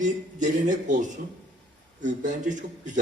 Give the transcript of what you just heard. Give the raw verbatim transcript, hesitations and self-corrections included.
Bir gelenek olsun. Bence çok güzel.